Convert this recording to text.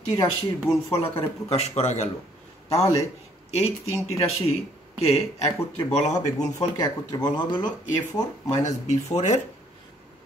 রাশির গুণফল আকারে প্রকাশ করা গেল। তাহলে এই তিনটি রাশিকে একত্রে বলা হবে, গুণফলকে একত্রে বলা হবে হলো A4 minus B4 এর।